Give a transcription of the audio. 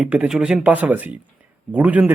পেতে চলেছেন। পাশাপাশি গুরুজনদের।